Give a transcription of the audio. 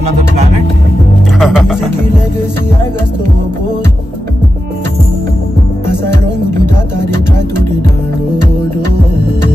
Another planet. Music legacy, I got to oppose. As I run with the data, they try to download. Oh.